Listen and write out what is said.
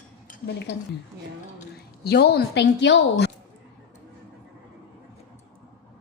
Balikan. Yon, thank you.